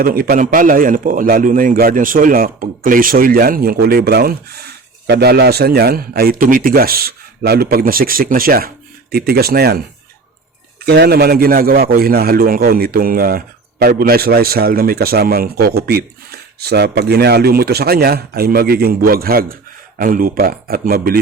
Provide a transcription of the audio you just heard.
Merong ipa ng palay, ano po, lalo na yung garden soil, pag clay soil yan, yung kulay brown, kadalasan yan ay tumitigas, lalo pag nasiksik na siya, titigas na yan. Kaya naman ang ginagawa ko, hinahaluan ko nitong carbonized rice hull na may kasamang coco peat. Sa pag hinahalo mo ito sa kanya, ay magiging buwaghag ang lupa at mabilis.